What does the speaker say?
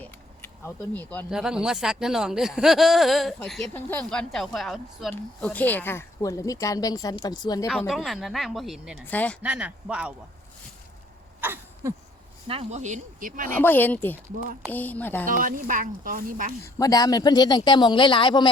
เอาตัวนี้ก่อน ระวังหัวซักนะน้องเด้อ ค่อยเก็บเทิงๆก่อนเจ้าค่อยเอาส่วน โอเคค่ะควรแล้วมีการแบ่งสรรปันส่วนได้พ่อแม่ เอาตรงนั้นน่ะนางบ่เห็นเลยนะ ใช่ นั่นน่ะบ่เอาบ่นางบ่เห็นเก็บมาเนี่ย บ่เห็นติ บ่ เอ๊ะมาดาม ตอนนี้บังตอนนี้บัง มาดามมันเพิ่นเห็นตั้งแต่หมองหลายๆพ่อแม่